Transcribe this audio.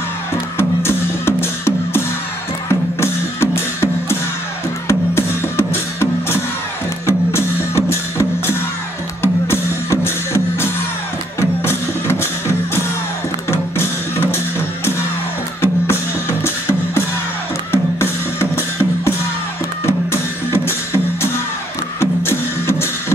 (no speech)